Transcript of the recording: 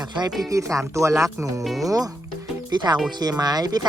ากให้พี่ๆสามตัวรักหนู พี่ทาโอเคไหมพี่